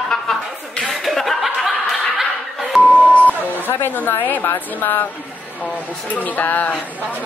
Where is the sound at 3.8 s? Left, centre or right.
Left.